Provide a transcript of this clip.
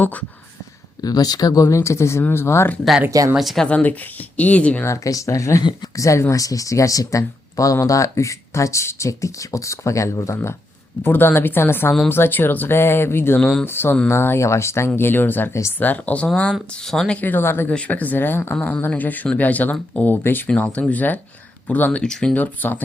Yok. Başka goblin çetesimiz var derken maçı kazandık. İyiydi bin arkadaşlar. Güzel bir maç geçti gerçekten. Bu adama da 3 taç çektik. 30 kupa geldi buradan da. Buradan da bir tane sandığımızı açıyoruz ve videonun sonuna yavaştan geliyoruz arkadaşlar. O zaman sonraki videolarda görüşmek üzere ama ondan önce şunu bir açalım. O 5000 altın güzel. Buradan da 3400 altın.